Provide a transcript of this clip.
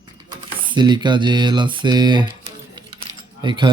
Silica gel আছে এখানে।